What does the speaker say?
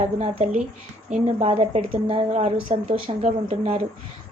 నా తల్లి, నిన్ను బాధ పెడుతున్న వారు సంతోషంగా ఉంటున్నారు.